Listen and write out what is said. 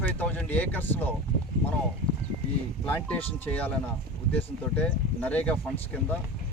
5,000 ఏకర్స్లో మనం ఈ ప్లాంటేషన్ చేయాలన్న ఉద్దేశంతో నరేగా ఫండ్స్ కింద.